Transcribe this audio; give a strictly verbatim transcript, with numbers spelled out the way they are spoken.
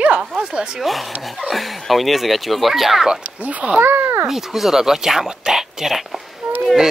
Ja, az lesz jó. Amúgy nézegetjük a gatyákat. Mi van? Mit húzod a gatyámat te? Gyere!